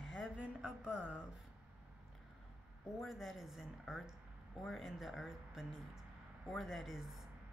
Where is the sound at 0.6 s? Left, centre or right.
Centre.